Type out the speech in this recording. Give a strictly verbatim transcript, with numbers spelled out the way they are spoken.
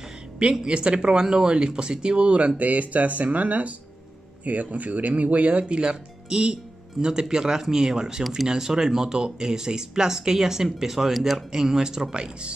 Bien, estaré probando el dispositivo durante estas semanas. Yo ya configuré mi huella dactilar y no te pierdas mi evaluación final sobre el Moto E seis Plus, que ya se empezó a vender en nuestro país.